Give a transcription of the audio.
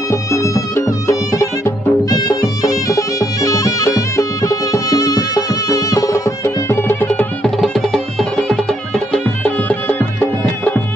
(no speech)